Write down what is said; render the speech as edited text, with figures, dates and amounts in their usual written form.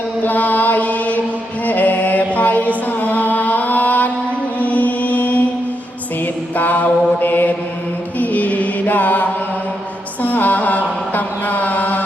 ไกล แผ่ไพศาล ศิษย์เก่าเด่นที่ดัง สร้างตำนาน